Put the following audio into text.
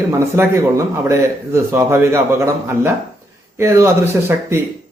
മനസ്സിലാക്കിക്കൊള്ളണം, അവിടെ ഇത് സ്വാഭാവിക അപകടം അല്ല, ഏതോ അദൃശ്യ ശക്തി.